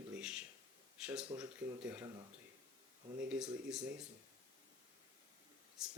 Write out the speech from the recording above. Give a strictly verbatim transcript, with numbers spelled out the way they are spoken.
Ближче. Щас можуть кинути гранатою. А вони лізли і знизу.